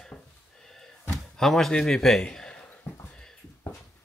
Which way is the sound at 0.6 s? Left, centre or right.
Centre.